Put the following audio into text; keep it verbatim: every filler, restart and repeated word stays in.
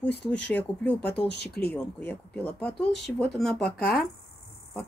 Пусть лучше я куплю потолще клеенку. Я купила потолще, вот она пока,